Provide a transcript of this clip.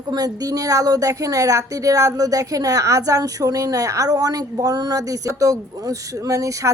দিনের আলো দেখে নাই, রাতের আলো দেখে নাই, আজান শোনে নাই, আরও অনেক বর্ণনা দিয়েছে। তো মানে।